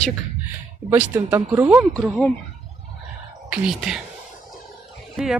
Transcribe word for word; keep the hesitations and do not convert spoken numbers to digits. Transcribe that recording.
І бачите, там кругом-кругом квіти. Я